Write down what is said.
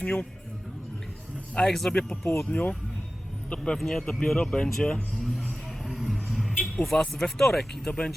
A jak zrobię po południu, to pewnie dopiero będzie u Was we wtorek i to będzie.